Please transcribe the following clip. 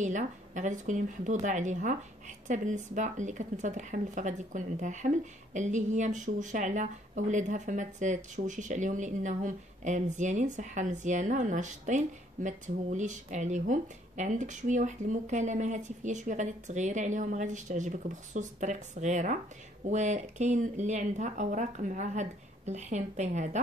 غادي تكوني محظوظة عليها. حتى بالنسبة اللي كتنتظر حمل فغادي يكون عندها حمل. اللي هي مشوشة على اولادها فما تشوشيش عليهم لأنهم مزيانين، صحة مزيانه، ناشطين، ما تهوليش عليهم. عندك شوية واحد المكالمة هاتفيه شوية غادي تغيري عليهم، ما غاديش تعجبك بخصوص الطريق صغيرة. وكاين اللي عندها أوراق مع هاد الحنطي هذا.